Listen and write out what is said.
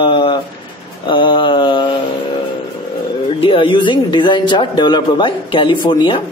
Using design chart developed by California.